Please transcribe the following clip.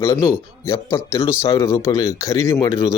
72,000 ರೂಪಾಯಿಗಳಿಗೆ ಖರೀದಿ ಮಾಡಿರುವುದು.